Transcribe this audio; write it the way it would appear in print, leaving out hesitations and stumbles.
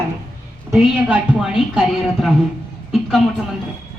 ध्येय गाठू आणि कार्यरत राहू, इतका मोठा मंत्र.